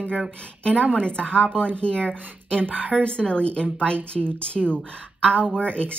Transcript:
Group, and I wanted to hop on here and personally invite you to our